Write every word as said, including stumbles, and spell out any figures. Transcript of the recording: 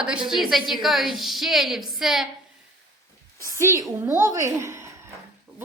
Дощі затікають щелі, все. Всі умови.